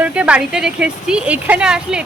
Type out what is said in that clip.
বাড়িতে রেখে এসেছি। এখানে আসলে।